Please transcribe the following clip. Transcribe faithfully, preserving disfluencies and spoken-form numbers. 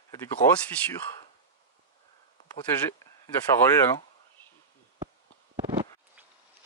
Il y a des grosses fissures pour protéger. Il doit faire relais là, non?